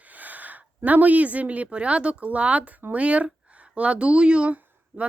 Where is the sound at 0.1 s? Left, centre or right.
Right.